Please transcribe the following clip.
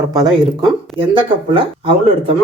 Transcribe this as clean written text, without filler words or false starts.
தான் இருக்கும். எந்த கப்பில் அவல் எடுத்தோமோ.